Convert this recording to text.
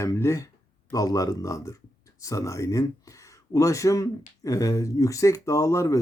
Önemli dallarındandır sanayinin. Ulaşım yüksek dağlar ve